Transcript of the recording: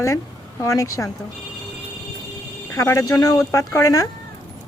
বলেন, অনেক শান্ত। খাবারের জন্য উৎপাত করে না।